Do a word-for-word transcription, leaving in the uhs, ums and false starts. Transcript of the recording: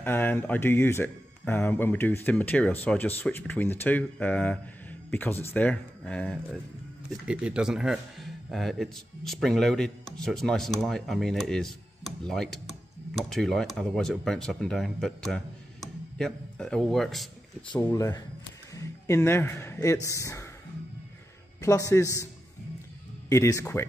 And I do use it um, when we do thin material, so I just switch between the two uh, because it's there. Uh, it, it, it doesn't hurt. Uh, it's spring-loaded, so it's nice and light. I mean, it is light, not too light, otherwise it will bounce up and down. But uh, yep, it all works. It's all uh, in there. It's pluses, it is quick.